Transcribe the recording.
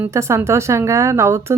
ఎంత సంతోషంగా నవ్వుతుంది.